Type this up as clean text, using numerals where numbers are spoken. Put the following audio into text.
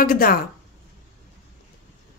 Когда.